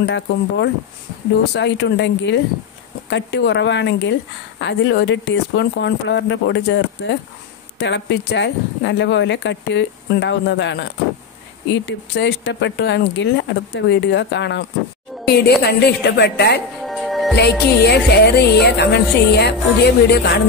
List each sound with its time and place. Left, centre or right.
0.0 s speech: left
16.8 s music: centre
17.4 s speech: left